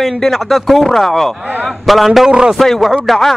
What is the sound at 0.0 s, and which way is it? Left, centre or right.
Speech, centre.